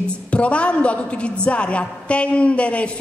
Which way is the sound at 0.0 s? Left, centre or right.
Left.